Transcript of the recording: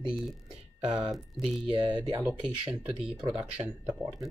the allocation to the production department.